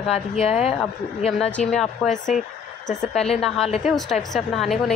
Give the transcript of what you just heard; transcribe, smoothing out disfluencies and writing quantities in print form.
लगा दिया है। अब यमुना जी में आपको ऐसे जैसे पहले नहा लेते उस टाइप से अब नहाने को नहीं।